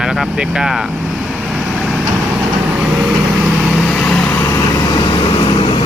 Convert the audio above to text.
แล้วครับเดก้า